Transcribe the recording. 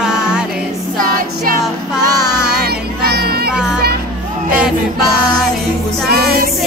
Everybody's such a fine and fine. Everybody's dancing.